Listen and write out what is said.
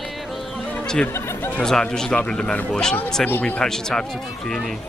Ті, на жаль, дуже добре для мене було, що цей був мій перший етап тут в Україні.